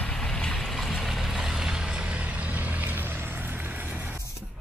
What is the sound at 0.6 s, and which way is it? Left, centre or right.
Vehicle, centre.